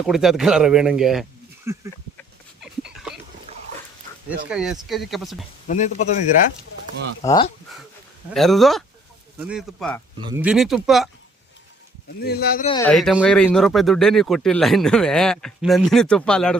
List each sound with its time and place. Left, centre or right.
0.0 s speech: centre
2.9 s a sound: centre
3.5 s dog: centre
4.4 s speech: centre
5.6 s a man's voice: left
7.2 s speech: centre
8.3 s speech: centre
12.2 s speech: left
12.6 s speech: centre
12.9 s speech: centre